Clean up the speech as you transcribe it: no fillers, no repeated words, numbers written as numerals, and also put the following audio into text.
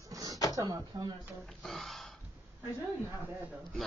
Talking about killing herself. It's really not bad though.